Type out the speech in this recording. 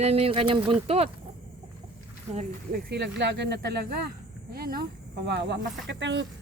Tingnan mo yung kanyang buntot. Nagsilaglagan na talaga. Ayan oh. Kawawa. Masakit ang